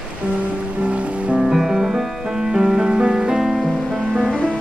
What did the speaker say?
(no speech)